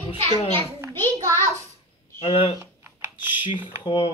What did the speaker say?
Łóżka. Bigos. Ale cicho.